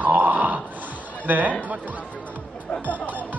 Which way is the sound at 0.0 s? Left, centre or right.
Right.